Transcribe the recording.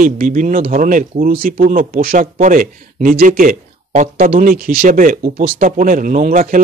বিভিন্ন ধরনের কুরুচিপূর্ণ পোশাক পরে নিজেকে অত্যাধুনিক হিসেবে উপস্থাপনের নোংরা খেলা।